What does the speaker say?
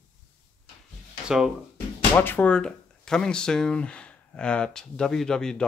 So watch for it coming soon at www.